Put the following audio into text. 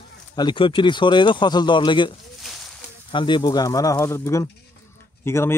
Hali ko'pchilik so'raydi, hosildorligi qanday bo'lgan. Mana hozir bugun 20.